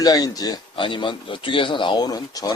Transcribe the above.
양인지 아니면 이쪽에서 나오는